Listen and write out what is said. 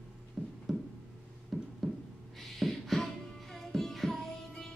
Hei, Heidi, Heidi.